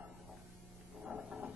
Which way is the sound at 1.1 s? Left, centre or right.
Right.